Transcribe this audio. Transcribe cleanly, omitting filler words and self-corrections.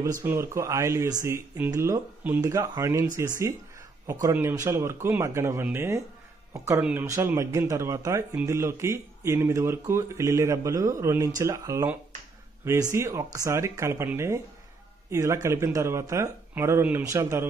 Table spoon వరకు oil వేసి ఇందులో ముందుగా ఆనియన్స్ వేసి ఒక 2 నిమిషాల వరకు మగ్గనివ్వండి. ఒక 2 నిమిషాలు మగ్గిన తర్వాత ఇందులోకి 8 వరకు వెల్లుల్లి రెబ్బలు, 2 ఇంచుల అల్లం వేసి ఒక్కసారి కలపండి. ఇలా కలిపిన తర్వాత మరో 2 నిమిషాల తర్వాత.